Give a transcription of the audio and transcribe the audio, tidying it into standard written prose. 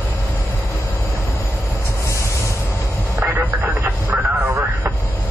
Not over.